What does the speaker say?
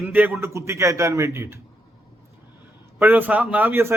ഇന്ത്യയെ കൊണ്ട് കുത്തിക്കയറ്റാൻ വേണ്ടിയിട്ട്. പക്ഷേ നാവിക